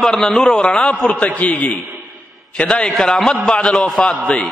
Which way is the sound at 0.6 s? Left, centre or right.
Centre.